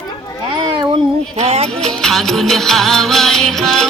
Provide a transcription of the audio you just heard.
হ্যাঁ, ওর মুখ। ফাগুন হাওয়ায়।